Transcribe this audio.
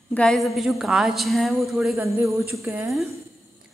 Guys अभी जो कांच हैं वो थोड़े गंदे हो चुके हैं।